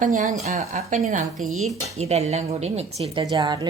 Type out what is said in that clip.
അപ്പം ഇനി നമുക്ക് ഇതെല്ലാം കൂടി മിക്സിയിട്ട ജാറിൽ.